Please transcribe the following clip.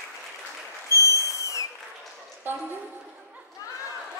পারি না?